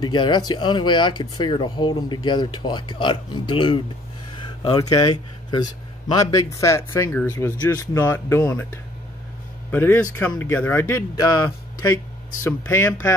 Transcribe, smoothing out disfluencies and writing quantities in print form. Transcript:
Together. That's the only way I could figure to hold them together till I got them glued. Okay, because my big fat fingers was just not doing it. But it is coming together. I did take some Panpad